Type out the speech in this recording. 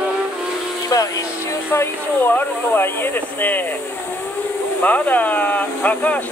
今1周差以上あるとはいえですね、まだ高橋。